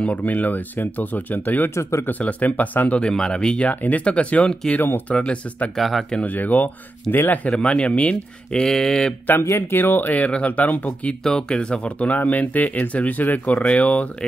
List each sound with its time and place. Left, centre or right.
0.0 s speech: left
1.8 s speech: left
2.0 s speech: left
3.0 s speech: centre
3.6 s speech: left
4.7 s speech: left
5.2 s speech: left
5.8 s speech: centre
6.2 s speech: left
7.4 s speech: left
8.5 s speech: centre
9.4 s speech: left
11.2 s speech: centre